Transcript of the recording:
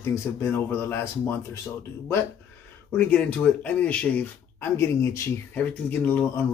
Things have been over the last month or so, dude. But we're gonna get into it. I need a shave. I'm getting itchy. Everything's getting a little unreal.